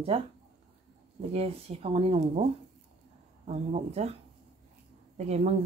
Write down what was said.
Ja. Dake sepangoni nongbo. Ong·ja. Dake ming.